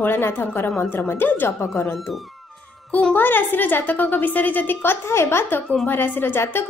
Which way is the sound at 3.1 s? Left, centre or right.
Left.